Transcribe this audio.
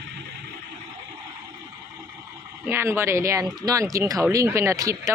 งานบ่ได้แล่น นอนกินข้าวลิงเป็นอาทิตย์